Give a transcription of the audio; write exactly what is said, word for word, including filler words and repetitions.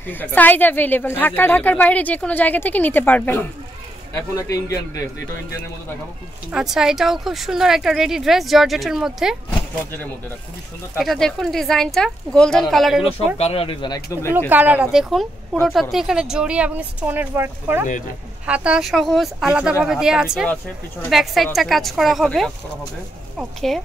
Size available, Dhaka ঢাকার বাইরে যে কোনো জায়গা থেকে নিতে পারবেন। এখন একটা ইন্ডিয়ান ড্রেস, এটাও ইন্ডিয়ানের মধ্যে দেখাবো, খুব সুন্দর। আচ্ছা, এটাও খুব সুন্দর একটা রেডি ড্রেস জর্জেটের মধ্যে। জর্জেটের মধ্যে এটা খুবই সুন্দর। এটা দেখুন ডিজাইনটা গোল্ডেন কালারের উপর, সব গারারা ডিজাইন, একদম এগুলো গারারা। দেখুন পুরোটাতে এখানে জরি এবং স্টোনের ওয়ার্ক করা, হাতা সহ আলাদাভাবে দেয়া আছে, ব্যাক সাইডটা কাজ করা হবে। ওকে।